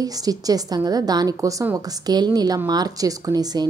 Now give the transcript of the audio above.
Stitch చేస్తాం కదా, దానికోసం ఒక స్కేల్ని ఇలా మార్క్ చేసుకునేసేయండి.